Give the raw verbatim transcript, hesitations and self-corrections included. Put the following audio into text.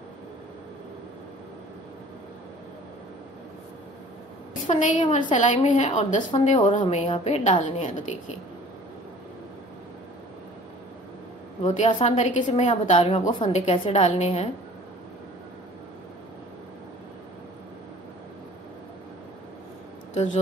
इस फंदे ये हमारे सिलाई में है और दस फंदे और हमें यहाँ पे डालने हैं। तो देखिए बहुत ही आसान तरीके से मैं यहाँ बता रही हूँ आपको फंदे कैसे डालने हैं। तो जो